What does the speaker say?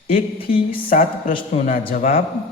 1થી 7 પ્રશ્નોના જવાબ.